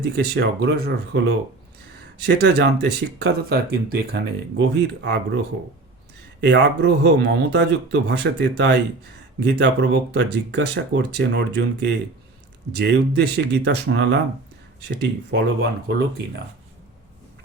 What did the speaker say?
দিকে সে অগ্রসর হলো, সেটা জানতে শিক্ষাদাতার কিন্তু এখানে গভীর আগ্রহ। এই আগ্রহ মমতাযুক্ত ভাষাতে তাই গীতা প্রবক্তা জিজ্ঞাসা করছেন অর্জুনকে, যে উদ্দেশ্যে গীতা শোনালাম সেটি ফলবান হলো কি না।